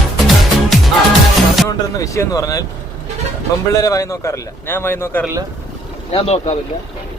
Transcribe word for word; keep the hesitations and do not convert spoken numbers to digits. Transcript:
ആ, പറഞ്ഞുകൊണ്ടിരുന്ന വിഷയം എന്ന് പറഞ്ഞാൽ പെമ്പിള്ളേരെ വായി നോക്കാറില്ല, ഞാൻ വായി നോക്കാറില്ല. ഞാൻ നോക്കാറില്ല.